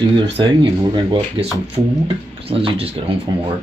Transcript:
Do their thing, and we're going to go up and get some food because Lindsay just got home from work.